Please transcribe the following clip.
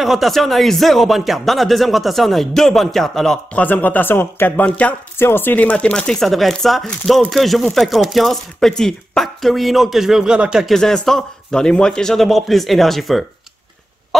Rotation, on a eu 0 bonne carte. Dans la deuxième rotation, on a eu 2 bonnes cartes. Alors, troisième rotation, 4 bonnes cartes. Si on suit les mathématiques, ça devrait être ça. Donc, je vous fais confiance. Petit Packerino que je vais ouvrir dans quelques instants. Donnez-moi quelque chose de bon plus. Énergie feu.